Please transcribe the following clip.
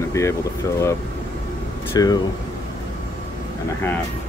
Be able to fill up 2.5.